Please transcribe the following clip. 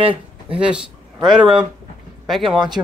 This right around. Back and watch.